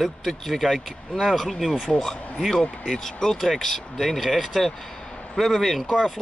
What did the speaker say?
Leuk dat je weer kijkt naar een gloednieuwe vlog hier op It's Ultrax, de enige echte. We hebben weer een car.